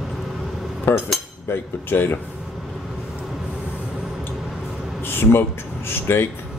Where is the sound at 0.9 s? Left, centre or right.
Left.